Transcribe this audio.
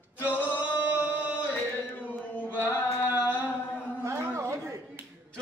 To je ljubav.